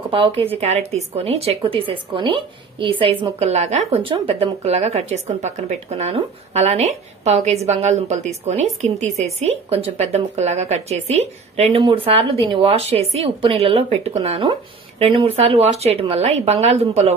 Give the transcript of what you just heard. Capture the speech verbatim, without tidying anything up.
ఒక పావు KG carrot తీసుకొని చెక్కు తీసేసుకొని ఈ సైజ్ ముక్కల్లాగా కొంచెం పెద్ద ముక్కల్లాగా కట్ చేసుకుని పక్కన పెట్టుకున్నాను. అలానే పావు కేజీ బంగాళదుంపలు తీసుకొని స్కిన్ తీసేసి కొంచెం పెద్ద ముక్కల్లాగా కట్ చేసి రెండు మూడు సార్లు దీన్ని వాష్ చేసి ఉప్పు నీళ్ళలో పెట్టుకున్నాను. రెండు మూడు సార్లు వాష్ చేయడం వల్ల ఈ బంగాళదుంపలో